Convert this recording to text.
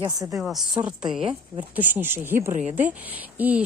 Я садила сорти, точніше гібриди, і